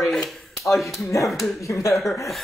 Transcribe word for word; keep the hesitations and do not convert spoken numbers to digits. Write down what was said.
Oh, you've never, you've never.